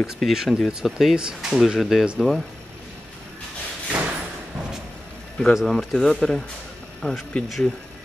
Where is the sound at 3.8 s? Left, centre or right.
Right.